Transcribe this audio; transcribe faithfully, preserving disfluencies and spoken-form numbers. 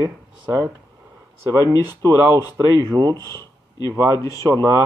Certo? Você vai misturar os três juntos e vai adicionar.